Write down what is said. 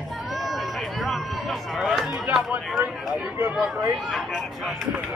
Hey, you're on. All right, you got 1-3. You good, 1-3.